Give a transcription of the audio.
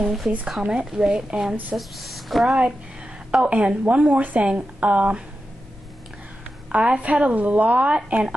Please comment, rate, and subscribe. Oh, and one more thing. I've had a lot and